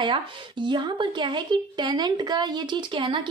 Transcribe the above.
यहाँ पर क्या है कि टेनेंट का ये चीज कहना कि